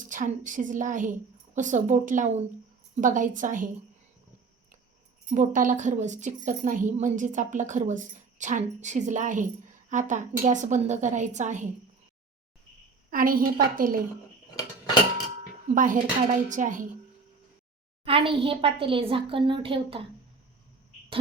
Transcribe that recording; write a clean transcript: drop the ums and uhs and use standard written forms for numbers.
छान शिजला आहे असं बोट लावून बघायचं आहे. बोटाला खरवस चिकटत नाही, म्हणजेच आपला खरवस छान शिजला आहे. आता गॅस बंद करायचा आहे आणि हे पातेले बाहेर काढायचे आहे. आणि हे पातेले झाकण न ठेवता.